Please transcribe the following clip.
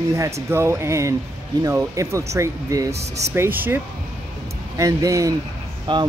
You had to go and, you know, infiltrate this spaceship, and then